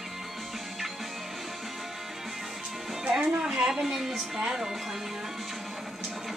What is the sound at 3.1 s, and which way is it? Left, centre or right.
Music, right.